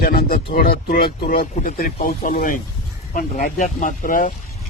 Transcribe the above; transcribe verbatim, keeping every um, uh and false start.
त्यानंतर थोडा तुरळक तुरळक कुठेतरी पाऊस चालू राहील, पण राज्यात मात्र.